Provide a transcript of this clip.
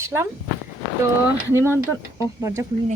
আসলাম তো নিমন্ত্রণ, ও দরজা খুলি।